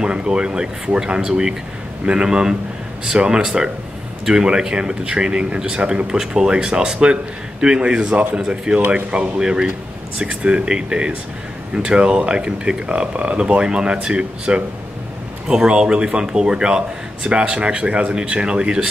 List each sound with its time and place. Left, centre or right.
0.0 s a man's voice: right
6.0 s a man's voice: centre
8.7 s speech: right
9.4 s a man's voice: right